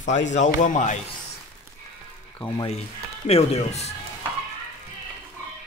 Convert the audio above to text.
Faz algo a mais. Calma aí. Meu Deus.